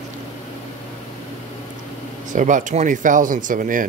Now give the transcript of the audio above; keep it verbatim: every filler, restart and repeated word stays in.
So about twenty thousandths of an inch.